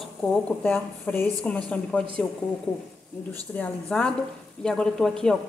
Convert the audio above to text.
Coco, tá? Fresco, mas também pode ser o coco industrializado. E agora eu tô aqui, ó,